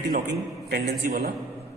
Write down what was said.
Locking tendency वाला।